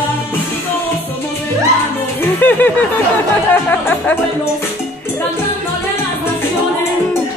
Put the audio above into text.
Y todos somos hermanos, pueblos, cantándole a las naciones.